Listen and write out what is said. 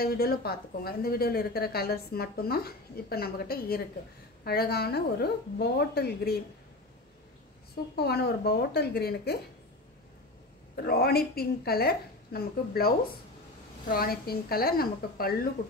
வீடியோவில் பார்த்துக்கோங்க. இந்த வீடியோவில் இருக்கிற கலர்ஸ் மட்டும்தான் இப்போ நம்மக்கிட்ட இருக்குது. அழகான ஒரு பாட்டில் க்ரீன், சூப்பரான ஒரு பாட்டில் க்ரீனுக்கு ராணி பிங்க் கலர் நமக்கு ப்ளவுஸ், ராணி பிங்க் கலர் நமக்கு பல்லு.